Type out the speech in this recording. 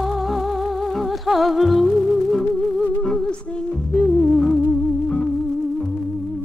Of losing you.